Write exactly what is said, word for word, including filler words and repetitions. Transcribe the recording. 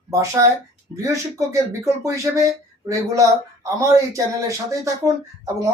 বাসায় গৃহশিক্ষকের বিকল্প হিসেবে রেগুলার আমার এই চ্যানেলের সাথেই থাকুন এবং।